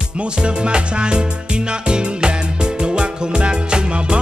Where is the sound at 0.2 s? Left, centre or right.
Right.